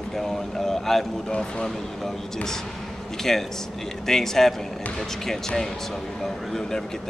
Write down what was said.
On. I've moved on from it. You know, you can't, things happen and that you can't change. So, you know, we'll never get